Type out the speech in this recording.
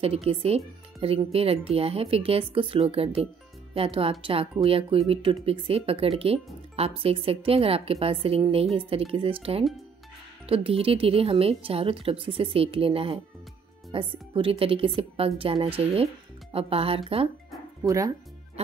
तरीके से रिंग पे रख दिया है। फिर गैस को स्लो कर दें, या तो आप चाकू या कोई भी टूथपिक से पकड़ के आप सेक सकते हैं। अगर आपके पास रिंग नहीं है इस तरीके से स्टैंड, तो धीरे धीरे हमें चारों तरफ से इसे सेक लेना है। बस पूरी तरीके से पक जाना चाहिए और बाहर का पूरा।